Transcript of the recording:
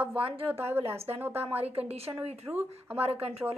अब 1 जो होता है वो लेस देन होता है, हमारी कंडीशन हुई ट्रू, हमारा कंट्रोल।